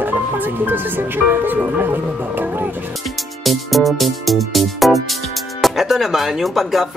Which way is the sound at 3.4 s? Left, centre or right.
Centre.